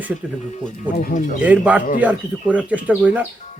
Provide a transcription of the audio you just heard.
সেটুকু করি। এর বাড়তি আর কিছু করার চেষ্টা করি না।